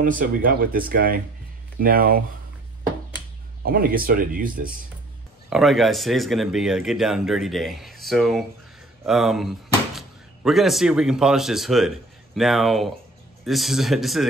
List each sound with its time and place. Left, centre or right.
0.0 s speech: right
3.6 s speech: right
5.5 s speech: centre